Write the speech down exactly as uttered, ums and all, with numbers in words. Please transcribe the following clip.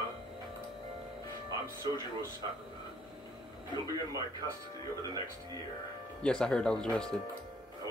I'm Sojiro Sakura. You'll be in my custody over the next year. Yes, I heard I was arrested. I